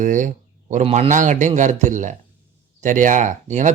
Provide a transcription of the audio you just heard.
ஒரு மண்ணாங்கட்டியும் கருத்து இல்லை, சரியா? நீங்களாம்.